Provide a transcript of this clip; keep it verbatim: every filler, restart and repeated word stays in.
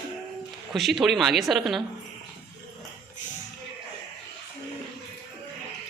खुशी, थोडी मागे सरक ना.